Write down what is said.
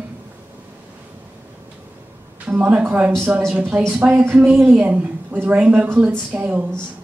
A monochrome sun is replaced by a chameleon with rainbow-coloured scales.